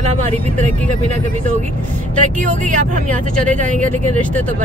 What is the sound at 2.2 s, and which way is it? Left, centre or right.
Speech, right.